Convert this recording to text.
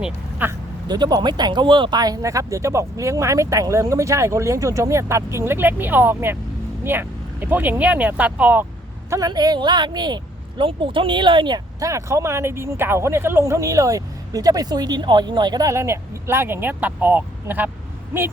นี่อ่ะเดี๋ยวจะบอกไม่แต่งก็เวอร์ไปนะครับเดี๋ยวจะบอกเลี้ยงไม้ไม่แต่งเลยมันก็ไม่ใช่คนเลี้ยงชวนชมเนี่ยตัดกิ่งเล็ก ๆ นี่ออกเนี่ย ไอ้พวกอย่างเงี้ยเนี่ยตัดออกเท่านั้นเองรากนี่ลงปลูกเท่านี้เลยเนี่ยถ้าเขามาในดินเก่าเขาเนี่ยก็ลงเท่านี้เลย หรือจะไปซุยดินออกอีกหน่อยก็ได้แล้วเนี่ยรากอย่างเงี้ยตัดออกนะครับมีด